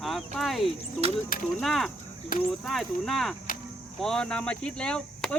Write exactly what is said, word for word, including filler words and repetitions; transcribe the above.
ใต้ศูนย์ศูนย์หน้าอยู่ใต้ศูนย์หน้า พอนำมาชิดแล้ว